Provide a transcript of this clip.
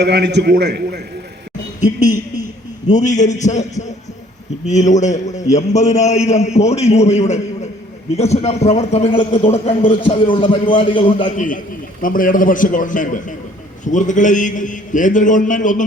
കാണിച്ചുകൂടെ? കിഫ്ബി രൂപീകരിച്ച് കിഫ്ബിയിലൂടെ 80,000 കോടി രൂപയുടെ വികസന പ്രവർത്തനങ്ങൾക്ക് തുടക്കം കുറിച്ച് അതിനുള്ള പരിപാടികൾ ഉണ്ടാക്കി നമ്മുടെ ഇടതുപക്ഷ ഗവൺമെന്റ്. സുഹൃത്തുക്കളെ, ഈ കേന്ദ്ര ഗവൺമെന്റ് ഒന്നും